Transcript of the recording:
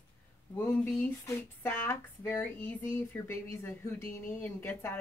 Woombie sleep sacks, very easy if your baby's a Houdini and gets out